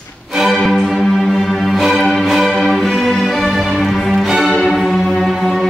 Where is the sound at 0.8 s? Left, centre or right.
Centre.